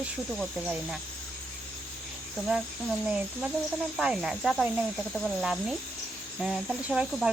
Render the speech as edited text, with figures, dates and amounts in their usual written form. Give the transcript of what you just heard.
শ্যুটও করতে পারি না। তোমরা মানে তোমাদের মতন আমি পারি না, যা পারি না মিথ্যা কথা বলে লাভ নেই। তাহলে সবাই খুব ভালো।